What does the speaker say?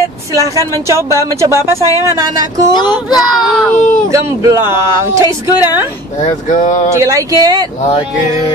Silahkan mencoba. Mencoba apa sayang anak-anakku? Gemblong. Gemblong. Taste good, huh? That's good. Do you like it? Like it.